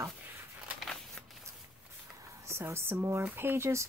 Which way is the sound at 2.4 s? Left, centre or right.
Right.